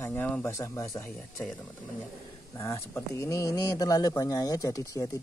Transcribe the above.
Hanya membasah-basahi aja ya teman-teman ya. Nah seperti ini terlalu banyak ya, jadi dia